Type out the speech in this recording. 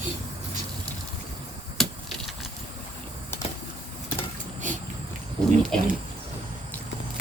ปูนี่แข็ง